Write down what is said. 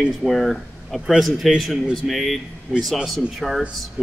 Where a presentation was made, we saw some charts,